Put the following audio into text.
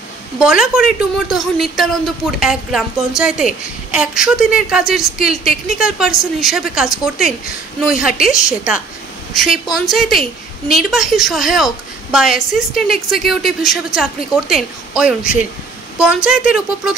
বলাগড়ের ডুমুরদহ নিত্যানন্দপুর এক গ্রাম পঞ্চায়েতে 100 দিনের কাজের skill technical person হিসেবে কাজ করতেন নৈহাটির শ্বেতা। সেই পঞ্চায়েতেই নির্বাহী সহায়ক বা অ্যাসিস্ট্যান্ট এক্সিকিউটিভ হিসেবে চাকরি করতেন অয়নশীল। পঞ্চায়েতের উপপ্রধান।